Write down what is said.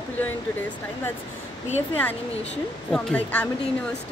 Popular in today's time. That's BFA animation from like Amity University.